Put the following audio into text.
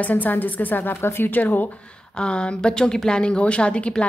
ऐसा इंसान जिसके साथ आपका फ्यूचर हो, बच्चों की प्लानिंग हो, शादी की प्लानिंग।